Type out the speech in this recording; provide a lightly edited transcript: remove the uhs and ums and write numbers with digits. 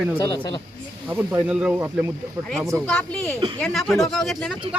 चला चला. आपण फायनल राहू आपल्या मुद्दा ठाम अरे चूक राहू. आपली आहे. यांना आपण डोकावर घेतलं ना, चूक.